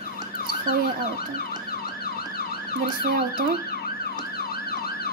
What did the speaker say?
Swoje auto. Biorę swoje auto.